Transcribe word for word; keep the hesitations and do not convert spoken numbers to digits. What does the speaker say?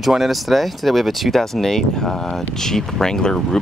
Joining us today. Today we have a two thousand eight uh, Jeep Wrangler Rubicon.